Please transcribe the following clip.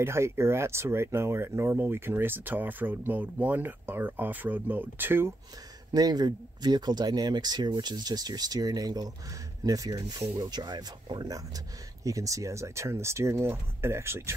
Height you're at. So right now we're at normal. We can raise it to off-road mode 1 or off-road mode 2. And then you have your vehicle dynamics here, which is just your steering angle and if you're in four-wheel drive or not. You can see as I turn the steering wheel, it actually